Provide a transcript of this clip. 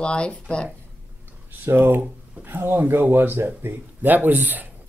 Life, but So, how long ago was that, Pete? That was